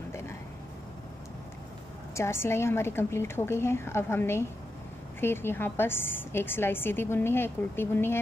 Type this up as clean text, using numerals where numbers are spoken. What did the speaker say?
देना है। 4 सिलाइयाँ हमारी कंप्लीट हो गई हैं। अब हमने फिर यहाँ पर एक सिलाई सीधी बुननी है, एक उल्टी बुननी है।